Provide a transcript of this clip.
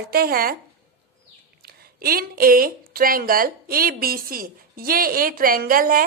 पढ़ते हैं। इन a triangle ABC, ये ए ट्रायंगल है।